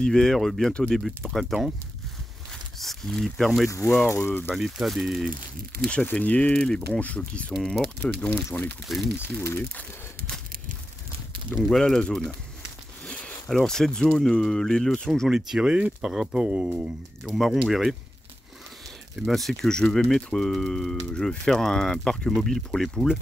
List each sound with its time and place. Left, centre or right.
0.0 s speech: centre
2.8 s speech: centre
4.1 s speech: left
4.6 s speech: centre
6.0 s speech: centre
7.5 s speech: centre
8.0 s speech: centre
8.9 s speech: centre
11.6 s speech: centre
15.2 s speech: centre
17.2 s speech: centre
19.1 s speech: centre